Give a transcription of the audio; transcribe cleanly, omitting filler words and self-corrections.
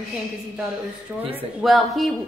Came because he thought it was George? Well, he